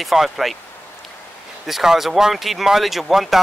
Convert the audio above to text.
Plate. This car has a warranted mileage of 1,000.